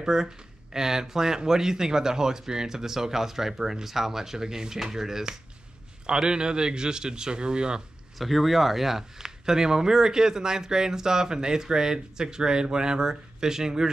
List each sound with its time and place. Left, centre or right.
0.0 s speech: centre
6.0 s speech: right
8.2 s speech: centre